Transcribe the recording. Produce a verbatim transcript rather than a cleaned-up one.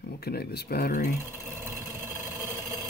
We'll connect this battery.